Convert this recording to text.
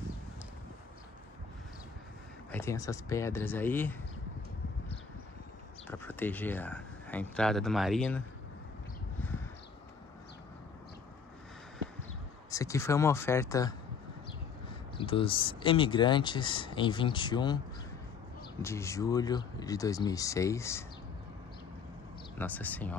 Aí tem essas pedras aí para proteger a entrada da marina. Isso aqui foi uma oferta dos emigrantes em 21 de julho de 2006. Nossa Senhora.